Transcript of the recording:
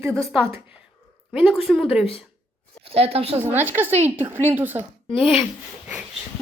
Достати. Він якось умудрився. В тебе там що, заначка стоїть в тих плінтусах? Ні.